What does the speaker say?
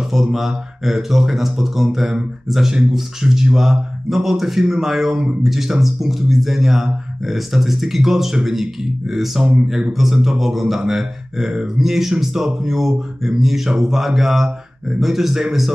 Platforma trochę nas pod kątem zasięgów skrzywdziła, no bo te filmy mają gdzieś tam z punktu widzenia statystyki gorsze wyniki. Są jakby procentowo oglądane w mniejszym stopniu, mniejsza uwaga. No i też zdajemy sobie